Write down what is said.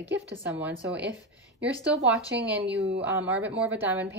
Gift to someone. So if you're still watching and you are a bit more of a diamond